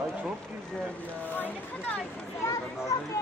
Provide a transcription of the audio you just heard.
Ay çok güzel ya. Ay ne kadar güzel.